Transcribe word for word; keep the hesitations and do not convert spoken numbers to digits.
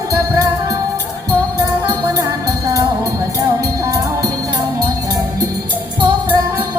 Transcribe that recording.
กับเรา พบรักว่านานก็เศร้าพระเจ้ามีเขาเป็นเจ้าหัวใจ พบรัก